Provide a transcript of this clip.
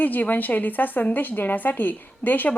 जीवनशैलीचा संदेश देण्यासाठी देश.